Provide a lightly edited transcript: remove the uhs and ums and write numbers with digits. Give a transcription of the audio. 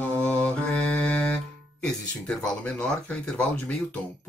Dó, Ré. Existe um intervalo menor, que é o intervalo de meio tom.